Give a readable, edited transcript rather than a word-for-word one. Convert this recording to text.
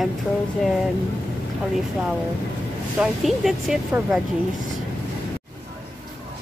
And frozen cauliflower. So I think that's it for veggies.